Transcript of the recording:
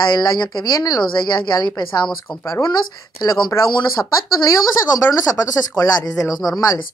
El año que viene, los de ella ya le pensábamos comprar unos. Se le compraron unos zapatos. Le íbamos a comprar unos zapatos escolares, de los normales.